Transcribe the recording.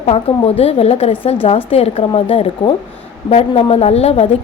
பார்க்கும்போது வெள்ளைக்கரைசல் ஜாஸ்தியாக இருக்கிற மாதிரி தான் இருக்கும். பட் நம்ம நல்லா வதக்கி.